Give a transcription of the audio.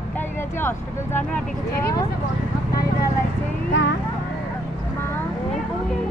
काइरा चाहिँ हस्पिटल जानु आँटेको छ। काइरालाई चाहिँ। कहाँ?